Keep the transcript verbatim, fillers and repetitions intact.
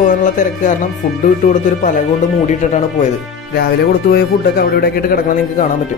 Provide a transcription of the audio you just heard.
പോകാനുള്ള തിരക്ക് കാരണം ഫുഡ് വിട്ടു കൊടുത്തൊരു പലക കൊണ്ട് മൂടിയിട്ടിട്ടാണ് പോയത്. രാവിലെ കൊടുത്തു പോയ ഫുഡൊക്കെ അവിടെ ഇവിടെ ആയിട്ട് കിടക്കണം നിങ്ങൾക്ക് കാണാൻ പറ്റും.